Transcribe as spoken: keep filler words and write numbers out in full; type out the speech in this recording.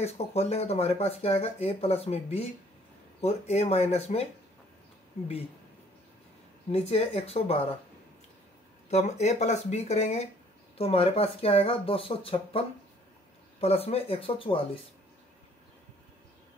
इसको खोल लेंगे तो हमारे पास क्या आएगा, ए प्लस में बी और ए माइनस में बी, नीचे है एक सौ बारह। तो हम ए प्लस बी करेंगे तो हमारे पास क्या आएगा, दो सौ छप्पन प्लस में एक सौ चौवालीस।